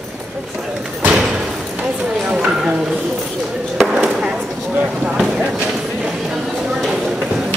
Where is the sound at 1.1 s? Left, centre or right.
Centre.